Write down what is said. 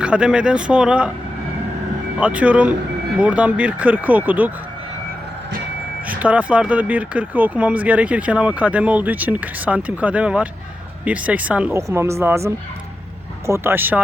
Kademeden sonra atıyorum buradan 1.40'ı okuduk. Şu taraflarda da 1.40'ı okumamız gerekirken ama kademe olduğu için 40 santim kademe var. 1.80 okumamız lazım. Kot aşağı.